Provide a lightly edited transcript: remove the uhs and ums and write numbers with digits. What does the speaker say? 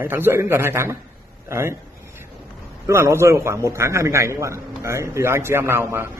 Đấy, tháng rưỡi đến gần 2 tháng đấy. Đấy. Tức là nó rơi vào khoảng 1 tháng 20 ngày đấy các bạn. Đấy, thì anh chị em nào mà.